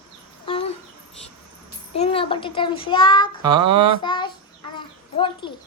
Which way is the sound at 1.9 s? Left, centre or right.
Centre.